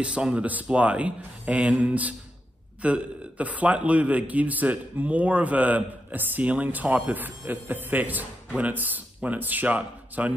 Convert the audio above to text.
On the display, and the flat louver gives it more of a ceiling type of effect when it's shut. So